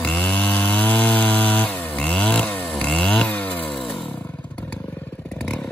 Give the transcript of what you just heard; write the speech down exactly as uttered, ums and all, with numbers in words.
(no speech)